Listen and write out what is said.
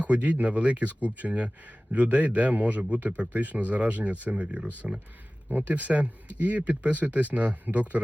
Ходіть на великі скупчення людей, де може бути практично зараження цими вірусами. От і все. І підписуйтесь на доктора.